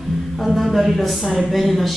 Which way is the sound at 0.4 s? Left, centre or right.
Centre.